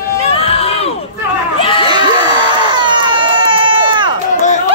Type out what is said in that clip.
No! Yeah!